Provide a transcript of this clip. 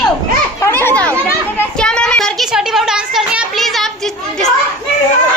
खड़े हो जाओ। कैमरा में घर की छोटी बहू डांस कर रही है, प्लीज आप।